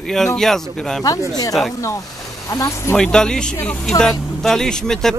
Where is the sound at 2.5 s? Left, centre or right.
Left.